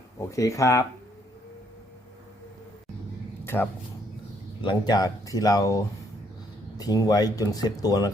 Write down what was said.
โอเคครับ ครับ หลังจากที่เรา ทิ้งไว้จนเซ็ตตัวนะ